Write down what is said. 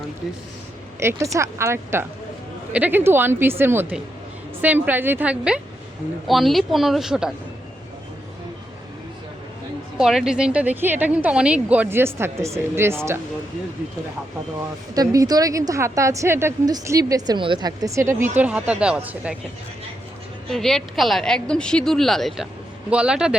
একটা আরেকটা, এটা কিন্তু ওয়ান পিসের মধ্যেই সেম প্রাইসেই থাকবে, অনলি 1500 টাকা। পরের ডিজাইনটা দেখি, এটা কিন্তু অনেক গর্জিয়াস থাকতেছে ড্রেসটা। ভিতরে হাতা দেওয়া আছে। এটা ভিতরে কিন্তু হাতা আছে, এটা কিন্তু স্লিভলেসের মধ্যে থাকতেছে, এটা ভিতরে হাতা দেওয়া আছে। দেখেন রেড কালার, একদম সিঁদুর লাল। এটা গলাটা।